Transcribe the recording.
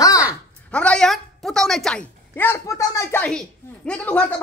हाँ, हमरा एहन पुतौ नहीं चाही, एहन पुतौ नहीं चाही। निकलू घर से।